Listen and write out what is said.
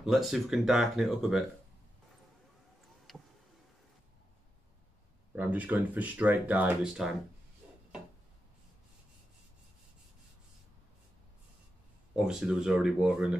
Let's see if we can darken it up a bit. I'm just going for straight dye this time. Obviously there was already water in the